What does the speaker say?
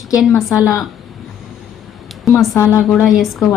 Chicken masala కూడా వేసుకోవాలి.